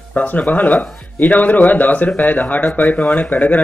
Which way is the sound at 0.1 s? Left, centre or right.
Left.